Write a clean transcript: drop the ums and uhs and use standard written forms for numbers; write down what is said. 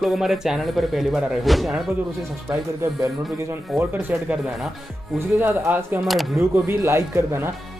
लोग हमारे चैनल पर पहली बार आ रहे हो, चैनल को जरूर से सब्सक्राइब करके bell notification all पर सेट कर देना। उसके साथ आज के हमारे वीडियो को भी लाइक कर देना।